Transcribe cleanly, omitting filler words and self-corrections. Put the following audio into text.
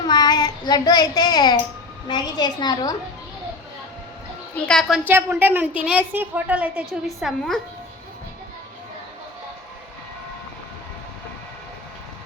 మా లడ్డు అయితే మ్యాగీ చేసినారు. ఇంకా కొంచెంసేపు ఉంటే మేము తినేసి ఫోటోలు అయితే చూపిస్తాము.